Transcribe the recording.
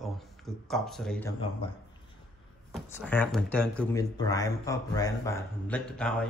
អូនគឺកប់សេរីតែម្ដងបាទស្អាតមែនទែនគឺមាន brand បាទរំលេចទៅដោយ។